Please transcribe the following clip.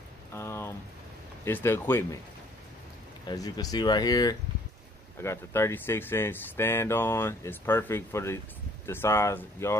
It's the equipment. As you can see right here, I got the 36-inch stand on. It's perfect for the size yard.